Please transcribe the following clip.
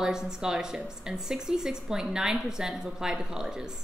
in scholarships, and 66.9% have applied to colleges.